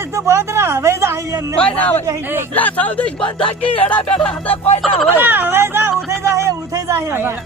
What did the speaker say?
તો બંધ ના હવે જા એમને. કોઈ ના આવે. લા, સૌદેશ બંધ થાકી એડા બેઠા હતા, કોઈ ના હોય. હવે જા, ઉઠે જા, ઉઠે જા.